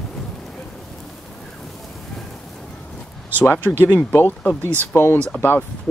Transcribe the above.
So after giving both of these phones about